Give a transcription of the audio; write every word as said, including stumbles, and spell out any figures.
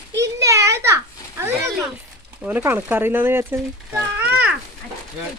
ഇല്ല, ഏതാ അത്? ഓനെ കണക്കറിയില്ലെന്ന് വിചാരിച്ചത്. ആ.